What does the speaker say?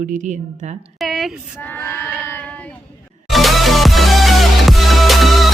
ಕುಡೀರಿ ಅಂತ.